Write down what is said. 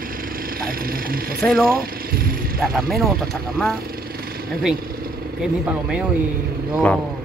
Con mucho celo, y tardan menos, otras tardan más. En fin, que es mi palomeo y yo Claro.